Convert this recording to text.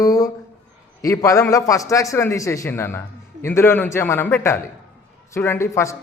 ఈ పదంలో ఫస్ట్ అక్షరం తీసేసిండు అన్న, ఇందులో నుంచే మనం పెట్టాలి. చూడండి, ఫస్ట్.